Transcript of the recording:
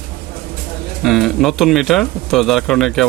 নতুন মিটার তো, যার কারণে।